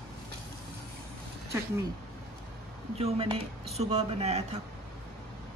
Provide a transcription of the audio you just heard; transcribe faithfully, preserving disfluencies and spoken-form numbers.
चटनी जो मैंने सुबह बनाया था।